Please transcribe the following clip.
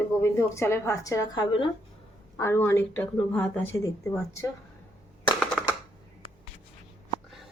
গোবিন্দভোগ চালের ভাত ছাড়া খাবে না। আরও অনেকটা এখনো ভাত আছে দেখতে পাচ্ছ।